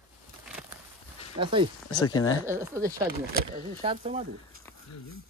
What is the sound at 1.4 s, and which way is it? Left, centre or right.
Speech, centre.